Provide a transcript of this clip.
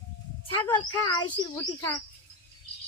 ছাগল খা, আইসির ভুটি খা।